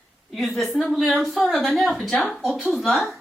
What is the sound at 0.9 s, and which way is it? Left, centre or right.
Speech, centre.